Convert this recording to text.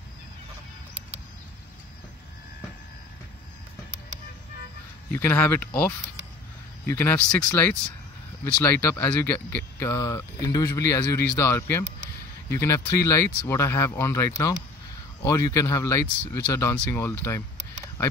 You can have it off. You can have 6 lights which light up as you get individually as you reach the RPM. You can have 3 lights, what I have on right now, or you can have lights which are dancing all the time. I